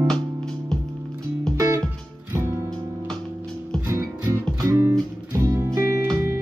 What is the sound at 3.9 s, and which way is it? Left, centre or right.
Music, right.